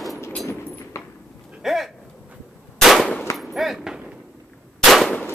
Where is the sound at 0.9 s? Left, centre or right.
Left.